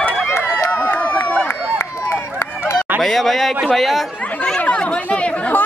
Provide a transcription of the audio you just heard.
ভাইয়া ভাইয়া একটু ভাইয়া।